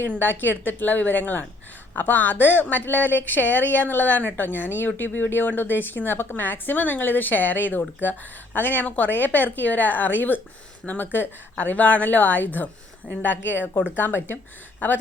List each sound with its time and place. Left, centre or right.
0.2 s a woman's voice: left